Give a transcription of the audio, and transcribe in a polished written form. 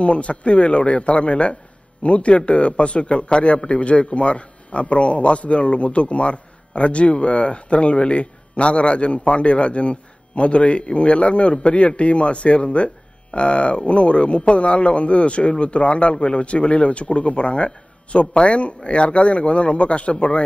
முன் சக்திவேலுடைய தலைமையில் 108 பசுக்கள் காரியாப்பட்டி விஜயகுமார், அப்புறம் வாசுதேவநல்லூர் முத்துக்குமார், ரஜீவ் திருநெல்வேலி, நாகராஜன், பாண்டியராஜன் மதுரை, இவங்க எல்லாருமே ஒரு பெரிய டீமாக சேர்ந்து இன்னும் ஒரு 30 நாளில் வந்து ஸ்ரீவில்லிபுத்தூர் ஆண்டாள் கோயிலை வச்சு வெளியில் வச்சு கொடுக்க போகிறாங்க. ஸோ பயன் யாருக்காவது எனக்கு வந்து ரொம்ப கஷ்டப்படுறேன்,